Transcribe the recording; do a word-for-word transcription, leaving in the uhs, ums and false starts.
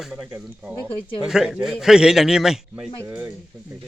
มาตั้งแต่รุ่นพ่อ ไม่เคยเจอ เคย แบบนี้ เคยเห็นอย่างนี้ไหม ไม่เคยเพิ่งเคยเห็น